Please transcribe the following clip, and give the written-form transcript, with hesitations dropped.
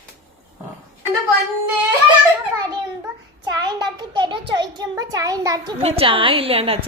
എന്റെ പൊന്നേ. പറയുമ്പോ ചായ ഉണ്ടാക്കി തരോ ചോദിക്കുമ്പോ ചായ ഉണ്ടാക്കി. ഇനി ചായ ഇല്ലാണ്ട്.